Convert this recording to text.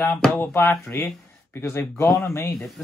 amp hour battery because they've gone and made it the